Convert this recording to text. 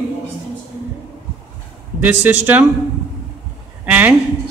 This system and